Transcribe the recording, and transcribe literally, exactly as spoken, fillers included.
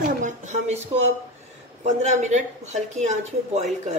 हम हम इसको अब पंद्रह मिनट हल्की आंच में बॉईल कर।